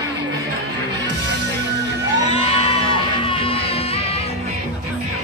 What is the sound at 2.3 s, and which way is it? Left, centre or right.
Music, left.